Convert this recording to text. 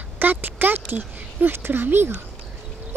Kati Kati, nuestro amigo.